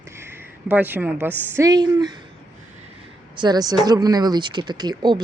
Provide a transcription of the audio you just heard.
Бачимо басейн. Зараз я зроблю невеличкий такий обзор.